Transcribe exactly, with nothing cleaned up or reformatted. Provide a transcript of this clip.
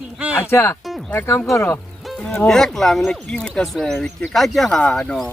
হ্যাঁ। আচ্ছা, এক কাম করো। দেখলাম মানে কি হইতাছে, কি কাজে হা ন।